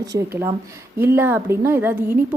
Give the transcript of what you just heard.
வைக்கலாம். இல்லை அப்படின்னா ஏதாவது இனிப்பு.